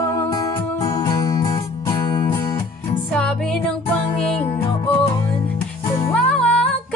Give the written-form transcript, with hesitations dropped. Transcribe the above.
Sabi ng Panginoon, tumawag.